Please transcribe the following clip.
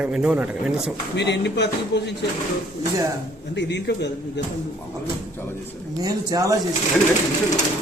ఎన్నో నాటకం ఎన్ని మీరు ఎన్ని పాత్రలు పోషించారు? ఇదే. అంటే దీంట్లో కాదు, గతంలో. చాలా చేశారు. నేను చాలా చేశాను.